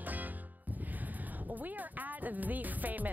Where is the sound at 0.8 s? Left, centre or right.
Right.